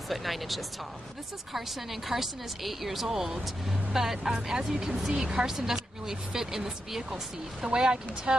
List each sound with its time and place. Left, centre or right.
0.1 s a woman's voice: centre